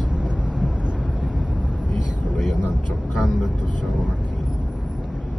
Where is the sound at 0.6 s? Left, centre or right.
Right.